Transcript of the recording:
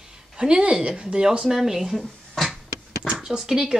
Hörrni ni, det är jag som är Emelie. Jag skriker.